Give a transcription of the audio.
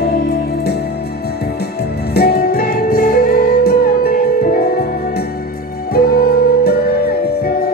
Sing like never before, oh my soul.